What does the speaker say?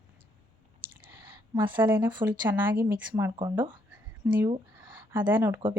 ಮಸಾಲೆನ ಫುಲ್ ಚೆನ್ನಾಗಿ ಮಿಕ್ಸ್ ಮಾಡಿಕೊಂಡು ನೀವು ಹದ ನೋಡ್ಕೋಬೇಕು.